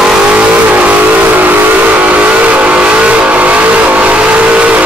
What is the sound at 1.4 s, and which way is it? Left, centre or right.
Vehicle, right.